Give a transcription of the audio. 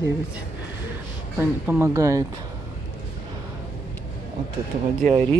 9. Помогает от этого диареи.